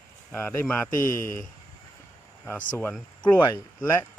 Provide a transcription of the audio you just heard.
ได้มาตี้สวนกล้วยและ